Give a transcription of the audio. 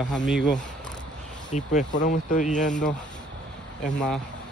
Amigos, y pues por donde estoy yendo es más.